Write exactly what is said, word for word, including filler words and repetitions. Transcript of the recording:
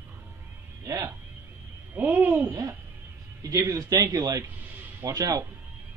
Yeah. Oh! Yeah. He gave you the stanky leg. Watch out.